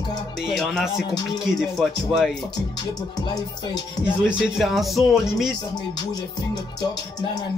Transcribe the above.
Mais il y en a, c'est compliqué des fois, tu vois. Ils ont essayé de faire un son limite.